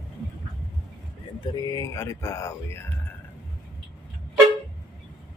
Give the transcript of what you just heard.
Entering Aritao, yan.